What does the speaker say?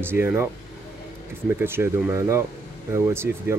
مزيانه كيف ما كتشاهدوا معنا، هواتف ديال.